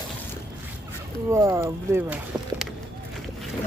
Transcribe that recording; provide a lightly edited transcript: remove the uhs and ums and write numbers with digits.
বাপ রে বাপ।